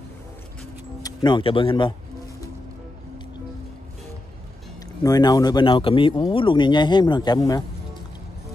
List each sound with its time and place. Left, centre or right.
1.0 s speech: centre
5.0 s speech: centre